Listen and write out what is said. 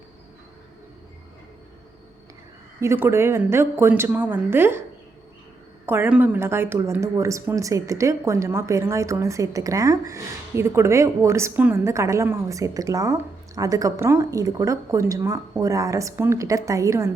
இது கூடவே வந்து கொஞ்சமாக வந்து குழம்பு மிளகாய்த்தூள் வந்து ஒரு ஸ்பூன் சேர்த்துட்டு கொஞ்சமாக பெருங்காயத்தூளும் சேர்த்துக்கிறேன். இது கூடவே ஒரு ஸ்பூன் வந்து கடலை மாவு சேர்த்துக்கலாம். அதுக்கப்புறம் இது கூட கொஞ்சமாக ஒரு அரை ஸ்பூன் கிட்ட தயிர் வந்து.